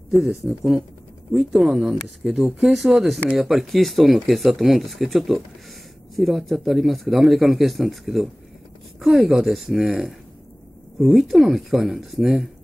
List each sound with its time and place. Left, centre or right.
0.1 s speech: centre